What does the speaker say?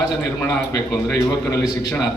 ನಿರ್ಮಾಣ ಆಗಬೇಕು ಅಂದರೆ ಯುವಕರಲ್ಲಿ ಶಿಕ್ಷಣ.